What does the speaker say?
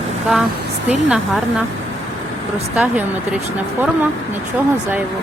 Така стильна, гарна, проста геометрична форма, нічого зайвого.